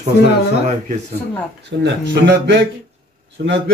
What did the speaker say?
Sog'ayib ketsin. Sunnat. Sunnat. Sunnatbek. Sunnatbek.